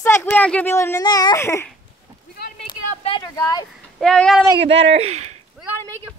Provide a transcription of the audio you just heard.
Like we aren't going to be living in there. We got to make it up better, guys. Yeah, we got to make it better. We got to make it.